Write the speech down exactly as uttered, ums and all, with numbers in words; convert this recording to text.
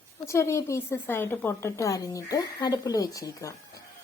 ചെറിയ പീസസ് ആയിട്ട് പൊട്ടറ്റോ അരിഞ്ഞിട്ട് അടുപ്പിൽ വെച്ചിരിക്കുക.